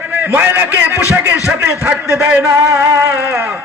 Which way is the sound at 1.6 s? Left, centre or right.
Right.